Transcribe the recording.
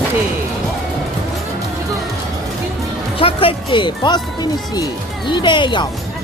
샤크엣지 first finish 2대0.